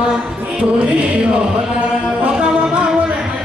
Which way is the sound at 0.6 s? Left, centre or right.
Right.